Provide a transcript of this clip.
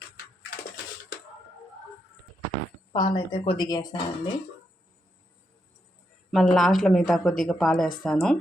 పాలు అయితే కొద్దిగా వేసానండి. మళ్ళీ లాస్ట్లో మిగతా కొద్దిగా పాలు వేస్తాను.